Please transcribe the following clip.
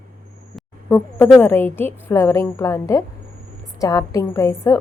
30 variety flowering plant, starting price.